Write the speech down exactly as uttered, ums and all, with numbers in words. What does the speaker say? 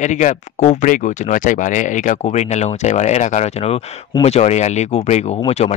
အဲ့ဒီကကို break ကိုကျွန်တော်ကြိုက်ပါတယ်။အဲ့ဒီကကို break နှစ်လုံးကြိုက်ပါတယ်။အဲ့ဒါကတော့ကျွန်တော်တို့ဟူးမကျော်တွေကလေးကို break ကိုဟူးမကျော်မှာ။